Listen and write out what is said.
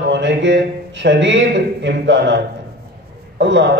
होने के शदीद इम्कानात हैं। अल्लाह।